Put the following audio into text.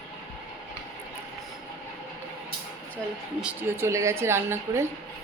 চল, মিষ্টিও চলে গেছে রান্না করে।